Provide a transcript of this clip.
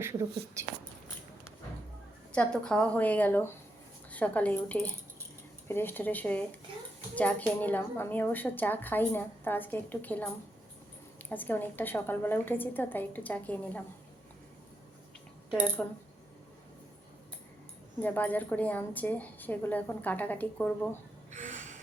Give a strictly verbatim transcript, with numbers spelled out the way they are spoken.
শুরু করছি। চা তো খাওয়া হয়ে গেল, সকালে উঠে ফ্রেশ ট্রেশ হয়ে চা খেয়ে নিলাম। আমি অবশ্য চা খাই না, তা আজকে একটু খেলাম। আজকে অনেকটা সকালবেলা উঠেছি তো, তাই একটু চা খেয়ে নিলাম। তো এখন যা বাজার করে আনছে সেগুলো এখন কাটাকাটি করব।